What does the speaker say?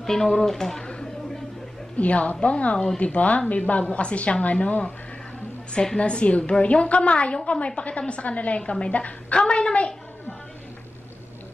Tinuro ko. Yabang nga, oh, di ba? May bago kasi siyang ano, set na silver. Yung kamay, pakita mo sa kanila yung kamay. Kamay na may.